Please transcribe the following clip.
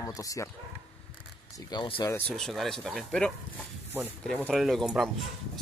Motosierra. Así que vamos a ver de solucionar eso también. Pero bueno, quería mostrarles lo que compramos.